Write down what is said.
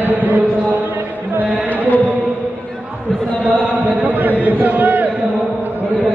मैं इनको भी इस्लामाबाद की धरती पे खुश कहता हूँ। बड़े।